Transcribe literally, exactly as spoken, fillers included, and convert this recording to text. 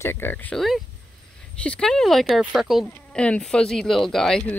Actually. She's kind of like our freckled and fuzzy little guy who's